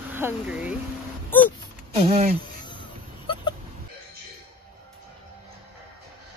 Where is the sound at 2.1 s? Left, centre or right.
Right.